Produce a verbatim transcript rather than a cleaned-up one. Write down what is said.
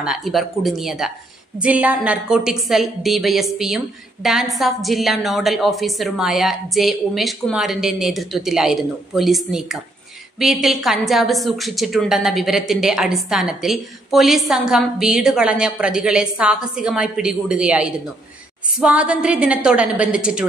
ഇവർ കുടുങ്ങിയത്. ജില്ലാ നർക്കോട്ടിക് സെൽ ഡിവൈഎസ്പിയും ഡാൻസാഫ് ജില്ലാ നോഡൽ ഓഫീസറുമായ ജെ ഉമേഷ് കുമാറിന്റെ നേതൃത്വത്തിലായിരുന്നു പോലീസ് നീക്കം. വീട്ടിൽ കഞ്ചാവ് സൂക്ഷിച്ചിട്ടുണ്ടെന്ന വിവരത്തിന്റെ അടിസ്ഥാനത്തിൽ പോലീസ് സംഘം വീട് വളഞ്ഞ് പ്രതികളെ സാഹസികമായി പിടികൂടുകയായിരുന്നു. സ്വാതന്ത്ര്യദിനത്തോടനുബന്ധിച്ചിട്ടുള്ള.